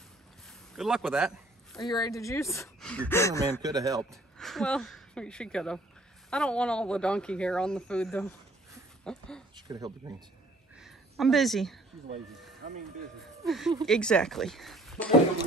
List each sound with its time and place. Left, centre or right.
0.5 s a sound: centre
2.0 s speech: centre
3.6 s speech: centre
4.0 s a woman's voice: centre
9.7 s speech: centre
10.8 s a woman's voice: centre
12.6 s speech: centre
13.4 s speech: centre